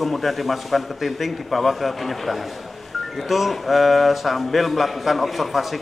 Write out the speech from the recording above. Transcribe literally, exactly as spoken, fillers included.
Kemudian dimasukkan ke tinting, dibawa ke penyeberangan. Itu eh, sambil melakukan observasi.